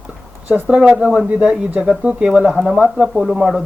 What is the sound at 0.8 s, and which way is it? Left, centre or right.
Speech, right.